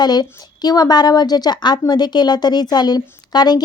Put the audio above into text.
चालेल किंवा 12 वाजेच्या आतमध्ये केला तरी चालेल, कारण की.